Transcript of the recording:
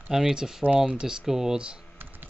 And we need to from Discord.